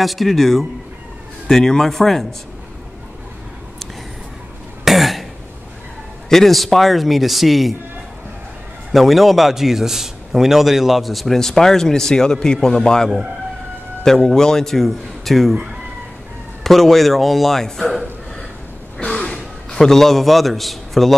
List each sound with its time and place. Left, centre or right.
0.0 s a man's voice: centre
4.8 s cough: centre
6.2 s a man's voice: centre
8.9 s a man's voice: centre
16.6 s a man's voice: centre
19.0 s gasp: left
19.7 s a man's voice: centre